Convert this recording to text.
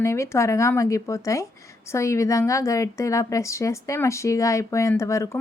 అనేవి త్వరగా మగ్గిపోతాయి. సో ఈ విధంగా గరిటెతో ఇలా ప్రెస్ చేస్తే మషీగా అయిపోయేంత వరకు.